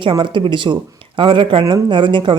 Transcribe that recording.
അമർത്തി പിടിച്ചു. അവരുടെ കണ്ണും നിറഞ്ഞു.